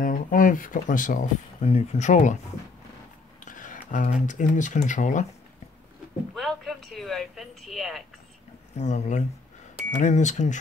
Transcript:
Now I've got myself a new controller, and in this controller, welcome to OpenTX. Lovely. And in this